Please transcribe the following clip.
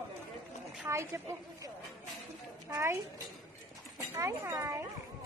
Hi చెప్పు. Hi hi hi.